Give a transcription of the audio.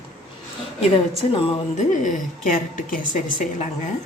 இதை வச்சு நம்ம வந்து கேரட்டு கேசரி செய்யலாங்க.